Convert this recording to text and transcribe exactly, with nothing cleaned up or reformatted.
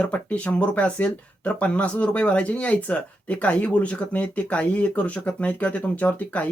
घरपट्टी शंभर रुपये असेल तर पन्नासच रुपये भरायचे आणि यायचं. ते काही बोलू शकत नाहीत, ते काही करू शकत नाहीत किंवा ते तुमच्यावरती काही.